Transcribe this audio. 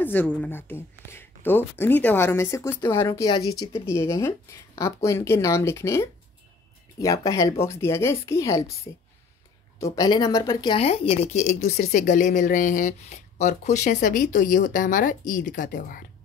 ज़रूर मनाते हैं। तो इन्हीं त्योहारों में से कुछ त्योहारों के आज ये चित्र दिए गए हैं, आपको इनके नाम लिखने हैं। ये आपका हेल्प बॉक्स दिया गया इसकी हेल्प से। तो पहले नंबर पर क्या है, ये देखिए एक दूसरे से गले मिल रहे हैं और खुश हैं सभी, तो ये होता है हमारा ईद का त्यौहार।